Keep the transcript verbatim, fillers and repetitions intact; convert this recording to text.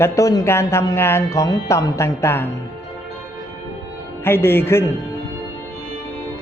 กระตุ้นการทำงานของต่อมต่างๆ ให้ดีขึ้น